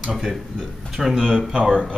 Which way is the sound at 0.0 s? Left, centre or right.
Centre.